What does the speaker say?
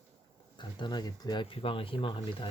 간단하게 VIP방을 희망합니다.